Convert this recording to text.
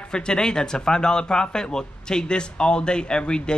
For today, that's a $5 profit. We'll take this all day, every day.